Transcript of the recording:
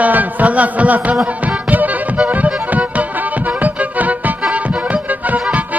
Salla salla salla.